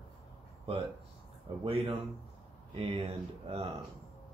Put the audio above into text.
But I weighed them, and